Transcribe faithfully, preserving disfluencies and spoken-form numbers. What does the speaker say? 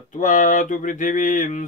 त्वा तु पृथिवीं।